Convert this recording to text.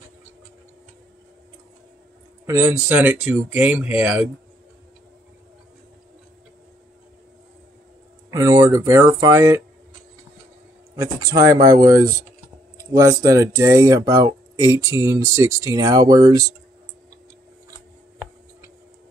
And then sent it to GameHag in order to verify it. At the time, I was less than a day, about 18, 16 hours.